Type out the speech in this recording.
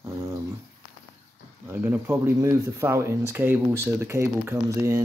I'm going to probably move the fountain's cable so the cable comes in.